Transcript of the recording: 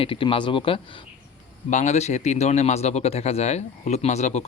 এটি একটি মাজরা পোকা। বাংলাদেশে তিন ধরনের মাজরা পোকা দেখা যায়: হলুদ মাজরা পোকা।